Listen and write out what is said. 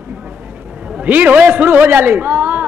भीड़ होए शुरू हो जाले।